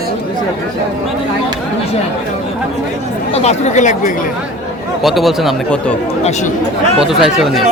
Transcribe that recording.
বাছুরকে লাগবে এগুলো। কত বলছেন আপনি? কত? 80। কত চাইছে উনি?